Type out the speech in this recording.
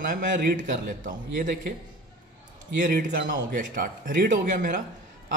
है, मैं रीड कर लेता हूँ। ये देखिए, ये रीड करना हो गया स्टार्ट, रीड हो गया मेरा।